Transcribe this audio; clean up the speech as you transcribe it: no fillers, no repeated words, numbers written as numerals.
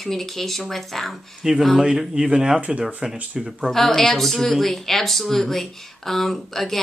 Communication with them. Even later, even after they're finished through the program? Oh, absolutely, absolutely. Again,